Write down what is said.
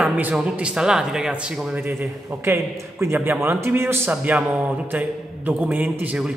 Sono tutti installati, ragazzi, come vedete, ok? Quindi abbiamo l'antivirus, abbiamo tutti i documenti, se io clicco.